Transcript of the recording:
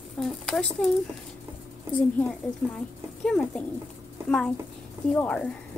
First thing is in here is my camera thingy, my VR.